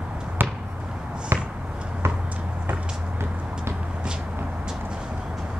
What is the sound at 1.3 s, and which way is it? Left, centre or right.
Basketball bounce, right.